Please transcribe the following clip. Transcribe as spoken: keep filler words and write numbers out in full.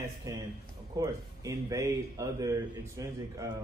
Can, of course, invade other extrinsic uh,